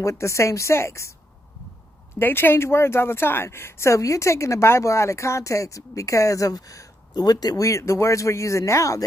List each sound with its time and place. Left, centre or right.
0.0 s speech: left
2.1 s speech: left